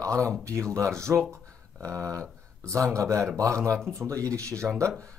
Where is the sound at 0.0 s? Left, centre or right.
Right.